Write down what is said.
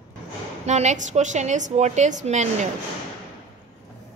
Now next question is, what is manure?